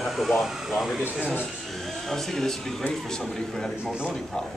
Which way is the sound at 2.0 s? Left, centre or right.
Centre.